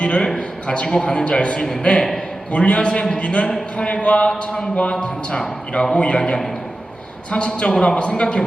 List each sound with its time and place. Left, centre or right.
0.0 s a man's voice: left